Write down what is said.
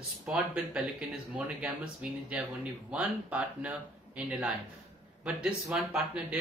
The Spot-billed pelican is monogamous, meaning they have only one partner in their life. But this one partner